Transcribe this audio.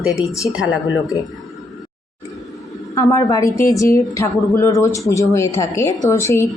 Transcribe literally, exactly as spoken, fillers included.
দিচ্ছি থালাগুলোকে। আমার বাড়িতে যে ঠাকুরগুলো রোজ পুজো হয়ে থাকে, তো সেই।